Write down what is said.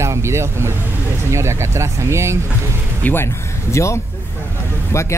Graban videos como el señor de acá atrás también. Y bueno, yo voy a quedar.